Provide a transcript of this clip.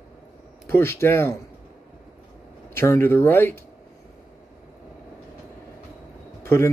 Push down. Turn to the right. Put in